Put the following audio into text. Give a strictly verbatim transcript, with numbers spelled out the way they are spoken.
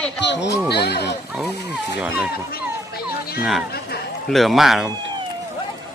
โอ้เบิ่งสิโอ้สุดยอดเลยครับ น่า เริ่มมาแล้วครับ